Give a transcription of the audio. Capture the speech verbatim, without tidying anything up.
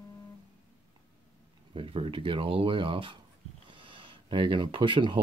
Wait for it to get all the way off. Now you're gonna push and hold.